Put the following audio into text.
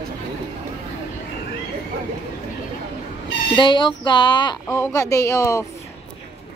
Day off ga. Oo ga, day off.